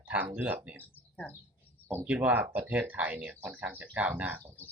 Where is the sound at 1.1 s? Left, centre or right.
Left.